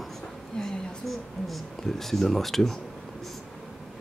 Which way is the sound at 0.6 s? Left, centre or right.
Centre.